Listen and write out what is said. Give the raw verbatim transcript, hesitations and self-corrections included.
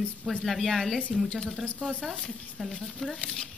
Pues labiales y muchas otras cosas. Aquí está la factura.